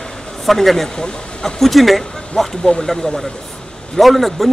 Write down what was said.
Fan nga nekkoon ak ku ci ne waxtu boobu lan nga war a def. Loolu nag ba.